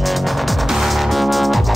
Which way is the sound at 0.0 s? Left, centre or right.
Centre.